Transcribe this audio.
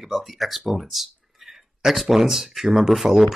About the exponents. Exponents, if you remember, follow a